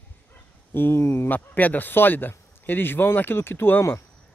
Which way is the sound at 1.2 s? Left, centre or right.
Left.